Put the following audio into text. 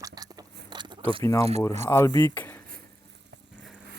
Topinambur albik.